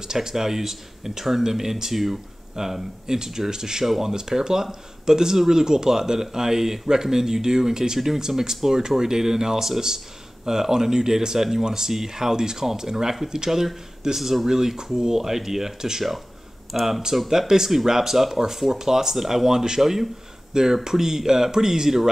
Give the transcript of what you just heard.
Text values and turn them into integers to show on this pairplot. But this is a really cool plot that I recommend you do in case you're doing some exploratory data analysis on a new data set and you want to see how these columns interact with each other. This is a really cool idea to show. So that basically wraps up our four plots that I wanted to show you. They're pretty easy to write.